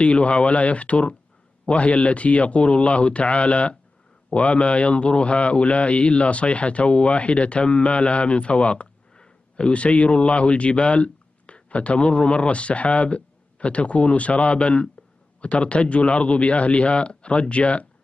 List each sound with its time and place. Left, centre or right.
0.0 s a man's voice: left